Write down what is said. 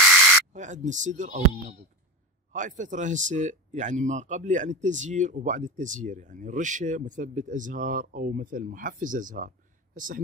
هاي عندنا السدر أو النبق. هاي الفترة هسه يعني ما قبل يعني التزهير وبعد التزهير، يعني الرشه مثبت أزهار أو مثل محفز أزهار. هسه.